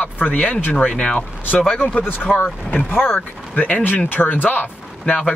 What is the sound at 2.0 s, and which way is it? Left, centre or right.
Speech, left.